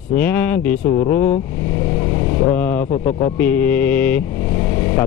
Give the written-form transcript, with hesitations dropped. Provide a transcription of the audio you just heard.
Disuruh fotokopi.